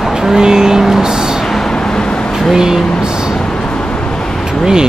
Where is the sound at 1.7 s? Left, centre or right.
Centre.